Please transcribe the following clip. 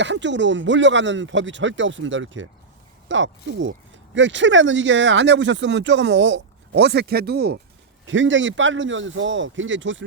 한쪽으로 몰려가는 법이 절대 없습니다. 이렇게 딱 쓰고. 그러니까 처음에는 이게 안 해보셨으면 조금 어색해도 굉장히 빠르면서 굉장히 좋습니다.